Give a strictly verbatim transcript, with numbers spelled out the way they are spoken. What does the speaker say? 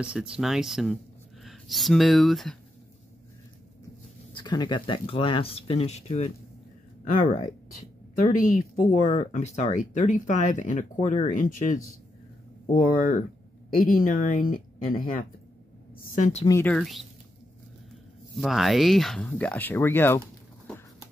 It's nice and smooth. It's kind of got that glass finish to it. All right, thirty-four, I'm sorry, thirty-five and a quarter inches or eighty-nine and a half centimeters by, oh gosh, here we go.